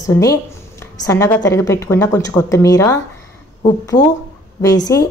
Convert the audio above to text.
వస్తుంది. సన్నగా తరిగి పెట్టుకున్న కొంచెం కొత్తిమీర, ఉప్పు వేసి.